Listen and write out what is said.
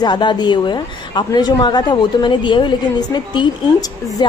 ज़्यादा दिए हुए हैं। आपने जो मांगा था वो तो मैंने दिए हुए, लेकिन इसमें 3 इंच।